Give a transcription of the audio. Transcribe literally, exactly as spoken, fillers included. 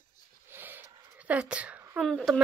That on the.